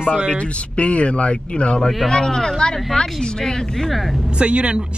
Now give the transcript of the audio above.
About did you spin like, you know, like the whole. A lot of body strength. Do that. So you didn't.